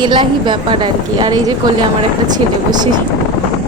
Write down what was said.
এলাহি ব্যাপার আর কি। আর এই যে কোলে আমার একটা ছেলে বসে।